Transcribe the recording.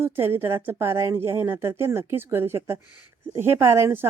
चरित्राचं पारायण जे आहे ना, तर ते नक्कीच करू शकता. हे पारायण.